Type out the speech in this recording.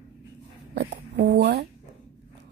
Like, what?